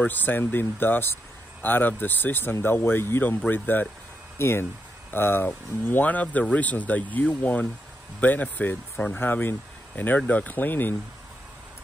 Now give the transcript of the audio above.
Sending dust out of the system. That way you don't breathe that in. One of the reasons that you won't benefit from having an air duct cleaning